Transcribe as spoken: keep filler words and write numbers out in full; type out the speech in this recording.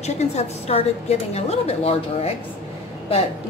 Chickens have started giving a little bit larger eggs, but